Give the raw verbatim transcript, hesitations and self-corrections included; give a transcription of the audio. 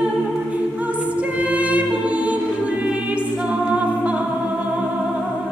A stable place afar.